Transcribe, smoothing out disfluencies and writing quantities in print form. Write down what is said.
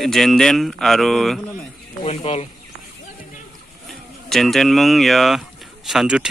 Jenden aro Jenden mung ia Sanju.